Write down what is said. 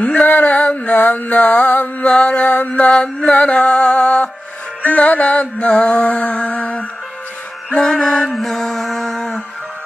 Na na na na na na na na na na na na na na.